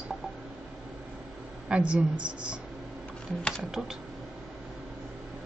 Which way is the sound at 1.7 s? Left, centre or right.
Centre.